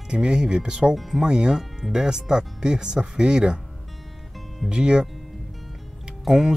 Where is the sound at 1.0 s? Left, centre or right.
Centre.